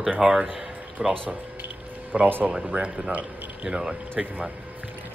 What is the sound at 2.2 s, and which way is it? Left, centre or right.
Speech, right.